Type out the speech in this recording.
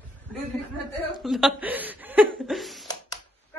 Людвиг Матео? Да.